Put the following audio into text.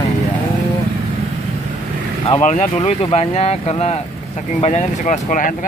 Iya. Awalnya dulu itu banyak karena saking banyaknya di sekolah-sekolahan itu.